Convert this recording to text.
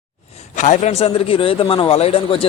Hi friends అందరికీ, ఈరోజు అయితే మనం వలయడానికి వచ్చే.